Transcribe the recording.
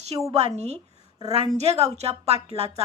शिवबानी रांजेगावच्या पाटलाचा.